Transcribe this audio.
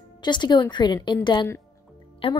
just to go and create an indent. And we're